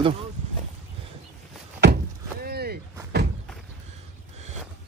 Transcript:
Hey.